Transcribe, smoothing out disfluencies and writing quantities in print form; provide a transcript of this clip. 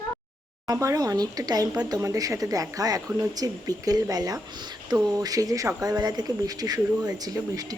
আবারও অনেকটা টাইম পর তোমাদের সাথে দেখা। এখন হচ্ছে বিকেলবেলা। তো সেই যে সকালবেলা থেকে বৃষ্টি শুরু হয়েছিল, বৃষ্টি।